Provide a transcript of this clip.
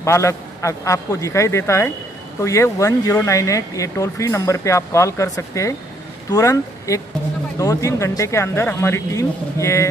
बालक आपको दिखाई देता है तो ये 1098 ये toll free number पे आप कॉल कर सकते हैं। तुरंत एक 2-3 घंटे के अंदर हमारी टीम ये।